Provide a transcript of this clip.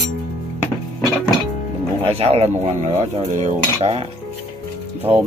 Mình cũng phải xáo lên một lần nữa cho đều cá thơm.